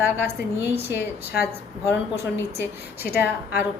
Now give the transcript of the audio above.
তার কাছ থেকে নিয়েই সে ভরণ পোষণ নিচ্ছে, সেটা আরও।